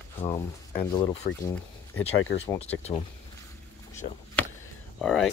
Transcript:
And the little freaking hitchhikers won't stick to them. So, all right.